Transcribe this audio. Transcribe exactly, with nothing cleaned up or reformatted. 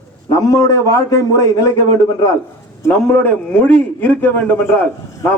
நம்மளுடைய வாழ்க்கை முறை நிலைக்க வேண்டும் என்றால், நம்மளுடைய மொழி இருக்க வேண்டும் என்றால் நாம்.